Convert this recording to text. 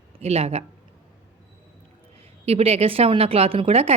ఇలాగా. ఇప్పుడు ఎగస్ట్రా ఉన్న క్లాత్ను కూడా కట్.